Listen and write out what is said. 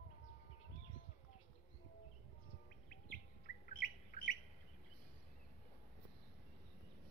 (no speech)